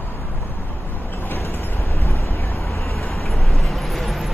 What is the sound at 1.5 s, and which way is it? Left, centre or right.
Wind noise, left.